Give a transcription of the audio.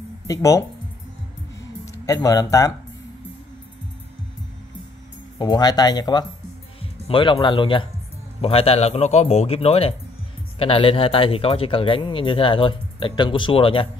X4 SM58, một bộ hai tay nha các bác, mới long lanh luôn nha. Bộ hai tay là nó có bộ ghép nối này. Cái này lên hai tay thì các bác chỉ cần gắn như thế này thôi, đặc trưng của Shure rồi nha.